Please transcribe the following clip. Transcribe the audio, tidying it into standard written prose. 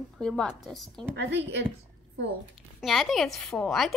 We bought this thing. I think it's full. Yeah, I think it's full. I think.